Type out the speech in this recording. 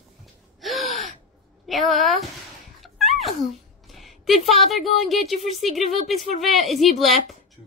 Yeah. Did Father go and get you for secret whoopis for Is he blep?